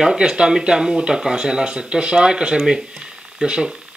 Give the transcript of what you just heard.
Oikeastaan mitään muutakaan sellaista. Tuossa aikaisemmin, jos on